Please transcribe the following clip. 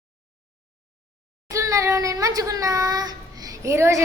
ఎట్లున్నారు? నేను మంచిగున్నా. ఈరోజు.